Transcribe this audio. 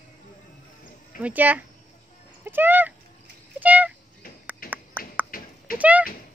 Mucha. Mucha. Mucha. Mucha.